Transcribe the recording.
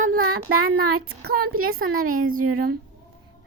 Abla, ben de artık komple sana benziyorum.